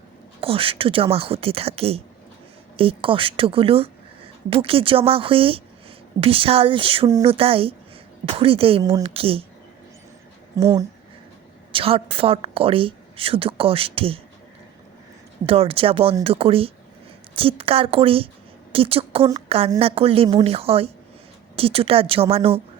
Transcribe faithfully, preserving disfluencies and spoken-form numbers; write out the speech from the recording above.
কষ্ট জমা হতে থাকে। এই কষ্টগুলো বুকে জমা হয়ে বিশাল শূন্যতায় ভরে দেয় মনকে। মন ছটফট করে শুধু কষ্টে। দরজা বন্ধ করে চিৎকার করে কিছুক্ষণ কান্না করলে মনে হয় কিছুটা জমানো।